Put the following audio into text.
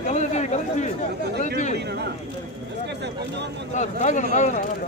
Kalaignar TV, Kalaignar TV, Kalaignar TV. Sir,.